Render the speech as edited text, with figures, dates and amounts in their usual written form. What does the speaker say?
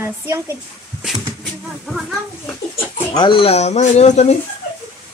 Que... A la madre, vos también.